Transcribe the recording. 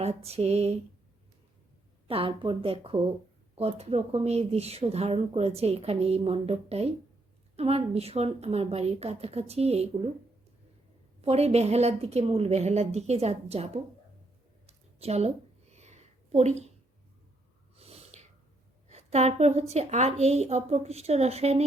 আছে। তারপর দেখো কত রকমের দৃশ্য ধারণ করেছে এখানে এই মণ্ডপটাই। আমার ভীষণ, আমার বাড়ির কাছাকাছি এইগুলো। পরে বেহালার দিকে, মূল বেহালার দিকে যাব। চলো পড়ি। তারপর হচ্ছে আর এই অপ্রকৃষ্ট রসায়নে।